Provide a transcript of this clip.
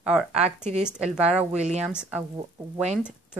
Our activist Elvara Williams went